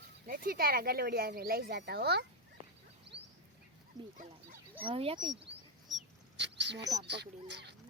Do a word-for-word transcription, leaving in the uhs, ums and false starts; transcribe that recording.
નથી તારા ગલવડિયાને લઈ જતા હો. બીક લાગે હવે કઈ મોટા પકડી લે.